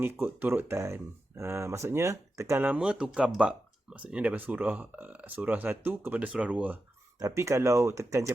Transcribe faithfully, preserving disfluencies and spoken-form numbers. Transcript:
Mengikut turutan. Ha, maksudnya tekan lama tukar bab. Maksudnya daripada surah uh, surah satu kepada surah dua. Tapi kalau tekan.